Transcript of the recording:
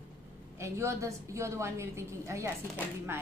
And you're the one maybe thinking, oh, yes, he can be my